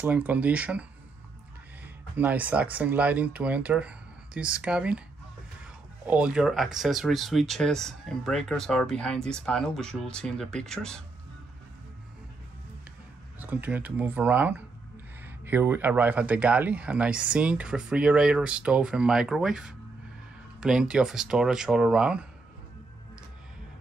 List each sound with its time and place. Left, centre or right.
0.0 s speech: centre
2.1 s speech: centre
6.0 s speech: centre
13.4 s speech: centre